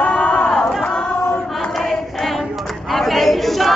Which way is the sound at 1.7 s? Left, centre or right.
Centre.